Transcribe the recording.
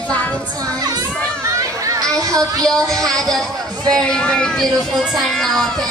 Valentine's. I hope you all had a very, very beautiful time now.